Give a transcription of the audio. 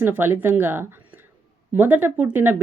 ఫలితంగా మొదట పుట్టిన.